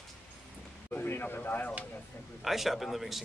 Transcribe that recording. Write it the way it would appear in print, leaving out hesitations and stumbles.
Opening up a dialogue, I think. I shop in Livingston.